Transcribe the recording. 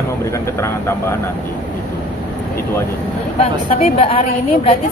Memberikan keterangan tambahan nanti, itu aja. Bang, tapi hari ini berarti.